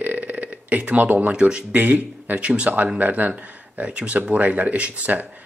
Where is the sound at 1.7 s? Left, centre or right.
Right.